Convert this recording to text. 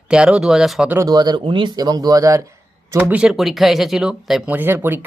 2013, 2017, 2019 এবং 2024-এর পরীক্ষায় এসেছিলো, তাই 25-এর পরীক্ষা।